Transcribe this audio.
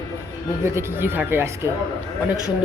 বুফেতে কী কী থাকে আজকে। অনেক সুন্দর।